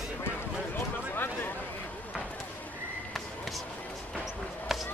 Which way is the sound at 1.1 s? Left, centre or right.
Left.